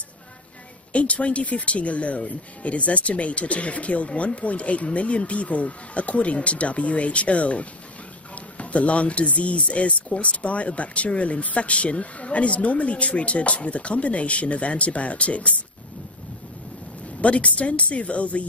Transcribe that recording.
In 2015 alone, it is estimated to have killed 1.8 million people, according to WHO. The lung disease is caused by a bacterial infection and is normally treated with a combination of antibiotics. But extensive overuse